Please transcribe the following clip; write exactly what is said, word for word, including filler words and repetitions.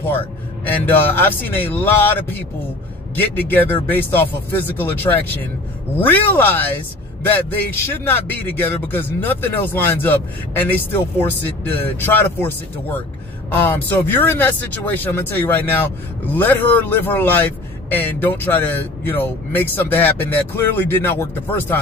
Apart. And uh, I've seen a lot of people get together based off of physical attraction, realize that they should not be together because nothing else lines up, and they still force it to try to force it to work. Um, so if you're in that situation, I'm gonna tell you right now, let her live her life and don't try to, you know, make something happen that clearly did not work the first time.